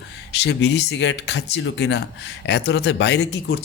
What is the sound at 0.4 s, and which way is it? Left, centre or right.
Speech, left.